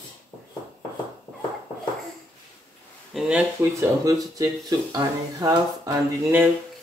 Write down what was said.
The neck width, I'm going to take 2.5, and the neck